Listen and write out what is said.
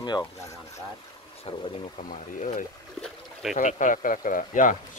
Yo. Sarua jeung nu kamari euy. Kala kala kala kala. Ya.